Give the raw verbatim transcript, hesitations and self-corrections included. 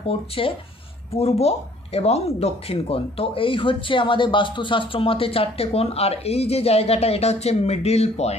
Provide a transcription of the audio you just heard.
পড়ছে পূর্ব এবং দক্ষিণ কোণ। তো এই হচ্ছে আমাদের বাস্তুশাস্ত্র মতে চারটে কোণ। আর এই যে জায়গাটা, এটা হচ্ছে মিডিল পয়েন্ট।